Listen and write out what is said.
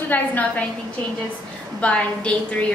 You guys know if anything changes by day 3.